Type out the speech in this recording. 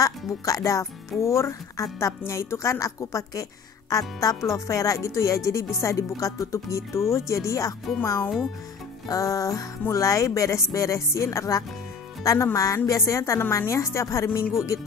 Buka dapur, atapnya itu kan aku pakai atap Lovera gitu ya, jadi bisa dibuka tutup gitu. Jadi aku mau mulai beres-beresin rak tanaman. Biasanya tanamannya setiap hari Minggu gitu.